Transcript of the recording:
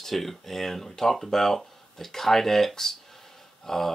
2, and we talked about the Kydex.